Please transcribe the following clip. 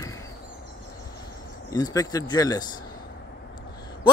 Inspector Jealous.